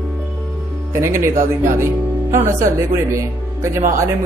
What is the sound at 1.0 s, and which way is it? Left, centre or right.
Speech, right.